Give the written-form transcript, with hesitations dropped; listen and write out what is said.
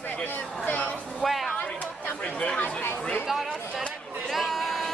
Wow. Dumplings are my favourite. Da, da, da, da, da, da.